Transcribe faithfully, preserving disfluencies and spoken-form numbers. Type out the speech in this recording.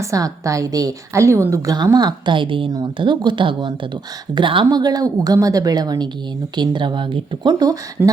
ಆಗ್ತಾ ಇದೆ, ಅಲ್ಲಿ ಒಂದು ಗ್ರಾಮ ಆಗ್ತಾ ಇದೆ ಎನ್ನುವಂಥದ್ದು ಗೊತ್ತಾಗುವಂಥದ್ದು. ಗ್ರಾಮಗಳ ಉಗಮದ ಬೆಳವಣಿಗೆಯನ್ನು ಕೇಂದ್ರವಾಗಿಟ್ಟುಕೊಂಡು.